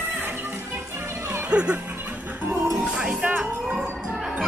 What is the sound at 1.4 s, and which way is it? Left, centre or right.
Music, right.